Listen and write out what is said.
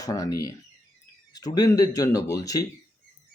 নিয়ে। স্টুডেন্টদের জন্য বলছি।